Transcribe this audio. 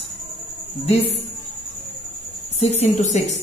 This 6 into 6.